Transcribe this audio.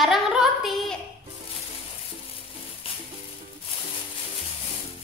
Sekarang roti.